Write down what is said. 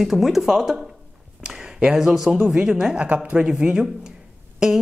Sinto muito falta é a resolução do vídeo, né? A captura de vídeo em